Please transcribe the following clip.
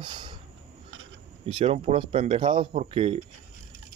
Hicieron puras pendejadas porque.